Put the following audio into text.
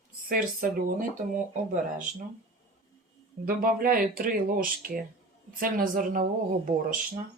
Сир соляний, тому обережно. Добавляю 3 ложки цельнозернового борошна.